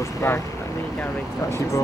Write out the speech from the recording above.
Back. Yeah, me, Gary. Actually.